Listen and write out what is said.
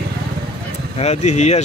هذه هي.